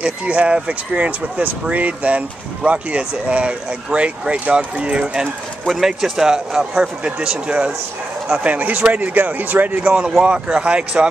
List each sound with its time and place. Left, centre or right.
0.0 s speech: right
5.7 s speech: centre; by 7.7 s right
8.5 s speech: right
9.8 s speech: centre